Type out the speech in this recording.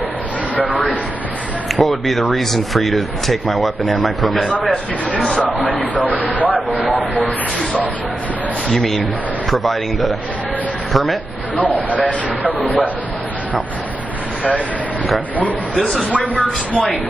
You better read it. What would be the reason for you to take my weapon and my permit? Because I've asked you to do something and you failed to comply with a lawful order of the peace officer. You mean providing the permit? No, I've asked you to cover the weapon. Oh. Okay? Okay. This is the way we're explained.